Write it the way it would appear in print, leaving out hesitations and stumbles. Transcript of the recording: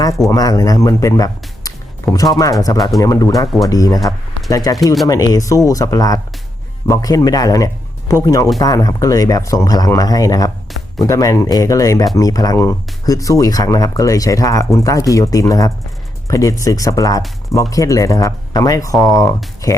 น่ากลัวมากเลยนะ มันเป็นแบบ ผมชอบมากนะสัตว์ประหลาดตัวนี้มันดูน่ากลัวดีนะครับ หลังจากที่อุลตร้าแมนเอสู้สัตว์ประหลาด บล็อกเคนไม่ได้แล้วเนี่ย พวกพี่น้องอุลตร้านะครับก็เลยแบบส่งพลังมาให้นะครับ อุลตร้าแมนเอก็เลยแบบมีพลังฮึดสู้อีกครั้งนะครับ ก็เลยใช้ท่าอุลตร้ากิโยตินนะครับ เผด็จศึกสัตว์ประหลาดบล็อกเคนเลยนะครับทำให้คอแข